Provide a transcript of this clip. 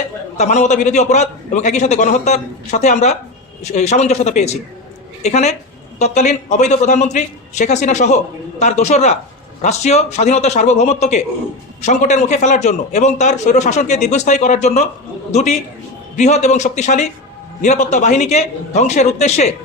তা মানবতা বিরোধী অপরাধ এবং একই সাথে গণহত্যার সাথে আমরা সামঞ্জস্যতা পেয়েছি। এখানে তৎকালীন অবৈধ প্রধানমন্ত্রী শেখ হাসিনা সহ তার দোসররা রাষ্ট্রীয় স্বাধীনতা সার্বভৌমত্বকে সংকটের মুখে ফেলার জন্য এবং তার স্বৈরশাসনকে দীর্ঘস্থায়ী করার জন্য দুটি বৃহৎ এবং শক্তিশালী নিরাপত্তা বাহিনীকে ধ্বংসের উদ্দেশ্যে।